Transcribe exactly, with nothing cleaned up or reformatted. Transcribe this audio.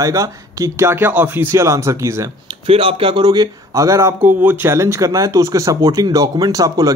आएगा कि क्या क्या official answer keys हैं। फिर आप क्या करोगे, अगर आपको वो चैलेंज करना है तो उसके सपोर्टिंग डॉक्यूमेंट्स आपको लगे।